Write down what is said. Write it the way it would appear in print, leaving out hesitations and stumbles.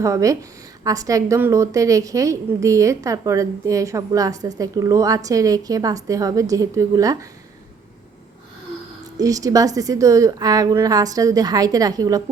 হবে। আঁচটা একদম লোতে রেখেই দিয়ে তারপরে সবগুলো আস্তে আস্তে একটু লো আঁচে রেখে ভাজতে হবে, যেহেতু এগুলা ইষ্টি বাজতেছি তো আগুনের আঁচটা যদি হাইতে রাখি এগুলো।